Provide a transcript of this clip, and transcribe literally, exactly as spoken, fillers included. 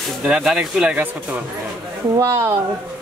Direct চুলায় কাজ করতে পারবেন। ওয়াও।